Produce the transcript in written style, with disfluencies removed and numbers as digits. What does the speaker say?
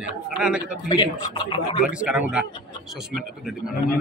Karena anak kita tuh hidup, apalagi sekarang udah sosmed itu udah di mana-mana.